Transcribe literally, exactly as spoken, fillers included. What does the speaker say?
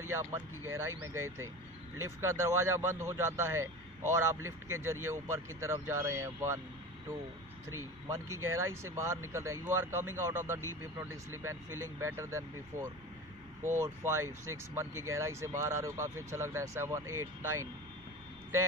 आप मन की गहराई में गए थे। लिफ्ट का दरवाज़ा बंद हो जाता है और आप लिफ्ट के जरिए ऊपर की तरफ जा रहे हैं। One two three, मन की गहराई से बाहर निकल रहे हैं। You are coming out of the deep hypnotic sleep and feeling better than before. Four five six, मन की गहराई से बाहर आ रहे हो, काफ़ी अच्छा लग रहा है। Seven eight nine.